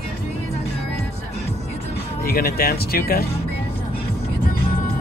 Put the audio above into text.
Are you gonna dance too, guy?